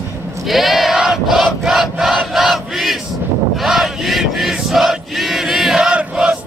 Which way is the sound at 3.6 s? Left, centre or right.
Centre.